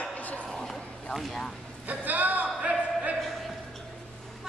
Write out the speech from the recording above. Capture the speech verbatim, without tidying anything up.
Oh yeah. Hip down! Hip, hip.